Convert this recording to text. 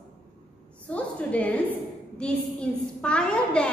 So students, this inspired them.